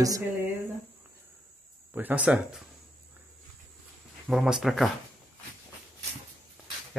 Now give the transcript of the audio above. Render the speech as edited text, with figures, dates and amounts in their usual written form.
Beleza. Pois tá certo. Bora mais pra cá.